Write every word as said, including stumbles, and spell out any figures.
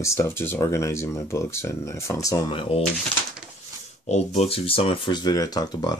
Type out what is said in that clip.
Stuff, just organizing my books, and I found some of my old old books. If you saw my first video, I talked about